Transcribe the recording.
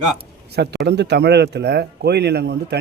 Sir, தொடர்ந்து தமிழகத்தில் கோயில் நிலங்கள் வந்து.